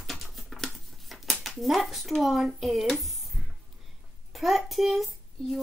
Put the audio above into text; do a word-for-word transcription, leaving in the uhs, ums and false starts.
Next one is practice your.